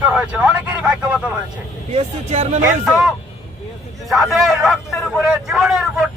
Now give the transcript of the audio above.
হয়েছে, অনেকেরই ভাগ্য বদল হয়েছে। পিএসসি চেয়ারম্যান কিন্তু যাদের রক্তের উপরে, জীবনের উপর।